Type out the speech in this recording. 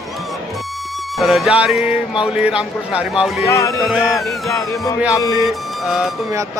तर जारी माऊली, रामकृष्ण हरी माऊली. तर तुम्ही आता.